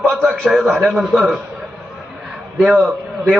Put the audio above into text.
पापाचा क्षय झाल्यानंतर देव.